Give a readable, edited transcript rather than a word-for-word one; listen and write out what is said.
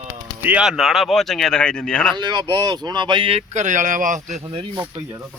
تے آہ ناڑا بہت چنگیاں دکھائی دیندیاں ہنا۔ لیوا بہت سوہنا بائی، ایہہ گھرے والیاں واسطے سنہری موقع ہی آ ایہدا تاں۔